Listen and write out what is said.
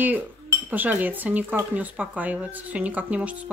И пожалеться, никак не успокаивается. Все, никак не может успокоиться.